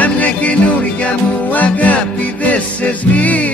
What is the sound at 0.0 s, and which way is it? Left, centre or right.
Music, left.